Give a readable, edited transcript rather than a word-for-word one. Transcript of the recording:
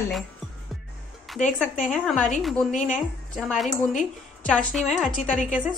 लें। देख सकते हैं हमारी बूंदी चाशनी में अच्छी तरीके से।